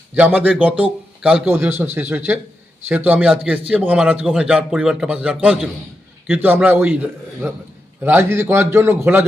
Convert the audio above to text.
যে আমাদের গত কালকে অধিবেশন শেষ হয়েছে, সেহেতু আমি আজকে এসেছি এবং আমার আজকে ওখানে যার পরিবারটা পাশে যাওয়ার কথা ছিল, কিন্তু আমরা ওই রাজনীতি করার জন্য ঘোলা।